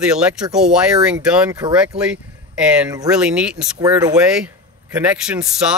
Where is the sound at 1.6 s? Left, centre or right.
Centre.